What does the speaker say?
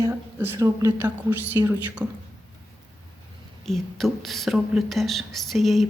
Я зроблю таку ж зірочку. І тут зроблю теж з цієї.